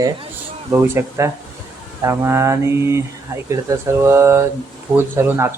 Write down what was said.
आहे, बघू शकता. आणि इकडे तर सर्व फुल सर्व नाचून.